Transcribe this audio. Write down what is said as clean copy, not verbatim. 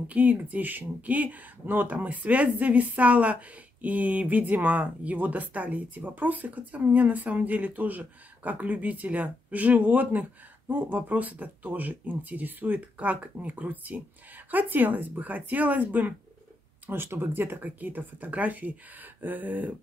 Где щенки, но там и связь зависала, и, видимо, его достали эти вопросы, хотя меня на самом деле тоже, как любителя животных, ну, вопрос этот тоже интересует, как ни крути. Хотелось бы, чтобы где-то какие-то фотографии.